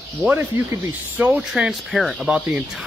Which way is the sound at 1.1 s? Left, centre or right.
Centre.